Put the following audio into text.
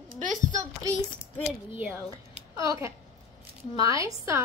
Mr. Beast video. Okay. My son.